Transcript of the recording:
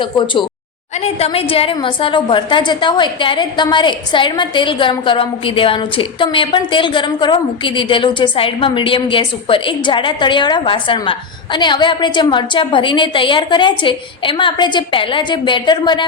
શકો છો. અને તમે જ્યારે મસાલો ભરતા જતા હોય ત્યારે જ તમારે સાઈડમાં તેલ ગરમ કરવા મૂકી દેવાનું છે. તો મેં પણ તેલ ગરમ કરવા મૂકી દીધેલું છે સાઈડમાં મીડિયમ ગેસ ઉપર એક જાડા તળિયાવાળા વાસણમાં. અને હવે આપણે જે મરચાં ભરીને તૈયાર કર્યા છે, એમાં આપણે જે પહેલાં જે બેટર બનાવી.